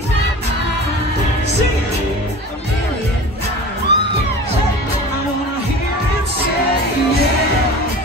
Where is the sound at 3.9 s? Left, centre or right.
Right.